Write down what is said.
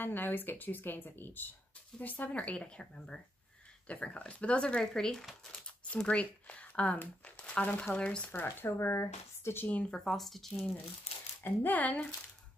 And I always get 2 skeins of each. Either 7 or 8, I can't remember. Different colors. But those are very pretty. Some great autumn colors for October, stitching for fall stitching. And then